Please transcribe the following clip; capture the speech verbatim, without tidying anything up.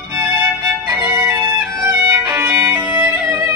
(no speech)